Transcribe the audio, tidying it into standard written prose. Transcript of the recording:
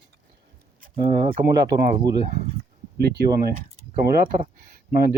Акумулятор у нас буде літій-іонний акумулятор на.